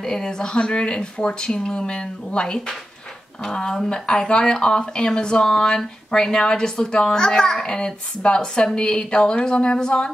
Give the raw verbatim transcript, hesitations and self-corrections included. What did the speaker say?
It is a hundred and fourteen lumen light. Um, I got it off Amazon. Right now I just looked on there and it's about seventy-eight dollars on Amazon.